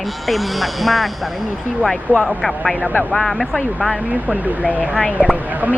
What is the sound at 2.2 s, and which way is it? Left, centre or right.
Speech, centre.